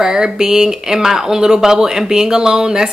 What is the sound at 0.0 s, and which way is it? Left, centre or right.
Speech, centre.